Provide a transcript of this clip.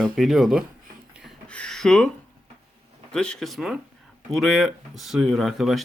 Biliyordu. Şu dış kısmı buraya sığıyor arkadaşlar.